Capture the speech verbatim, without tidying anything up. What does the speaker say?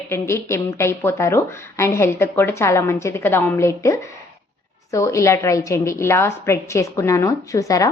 పెట్టండి, టెంప్ట్ అయిపోతారు. అండ్ హెల్త్కి కూడా చాలా మంచిది కదా ఆమ్లెట్. సో ఇలా ట్రై చేయండి. ఇలా స్ప్రెడ్ చేసుకున్నాను చూసారా.